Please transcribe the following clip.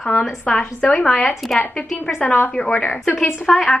Zoemaya to get 15% off your order. So Casetify